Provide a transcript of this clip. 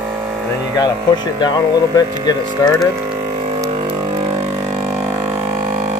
And then you got to push it down a little bit to get it started.